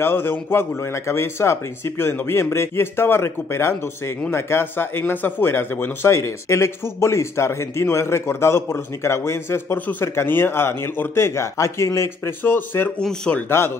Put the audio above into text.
De un coágulo en la cabeza a principios de noviembre y estaba recuperándose en una casa en las afueras de Buenos Aires. El exfutbolista argentino es recordado por los nicaragüenses por su cercanía a Daniel Ortega, a quien le expresó ser un soldado.